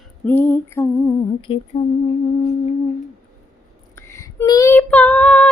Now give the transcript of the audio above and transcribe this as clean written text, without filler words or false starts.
నీకంకితం. నీ.